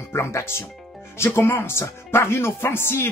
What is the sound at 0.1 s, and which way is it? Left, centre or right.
Speech, left.